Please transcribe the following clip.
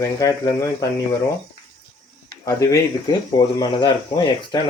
வெங்காயத்துலேருந்தும் தண்ணி வரும், அதுவே இதுக்கு போதுமானதாக இருக்கும். எக்ஸ்ட்ரா.